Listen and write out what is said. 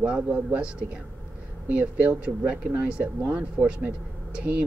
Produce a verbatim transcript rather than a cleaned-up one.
Wild Wild West again. We have failed to recognize that law enforcement tame.